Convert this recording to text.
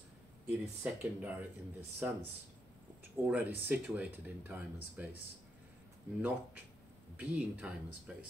it is secondary in this sense, it's already situated in time and space, not being time and space.